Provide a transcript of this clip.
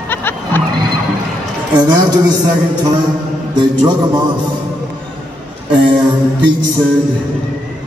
And after the second time, they drug him off, and Pete said,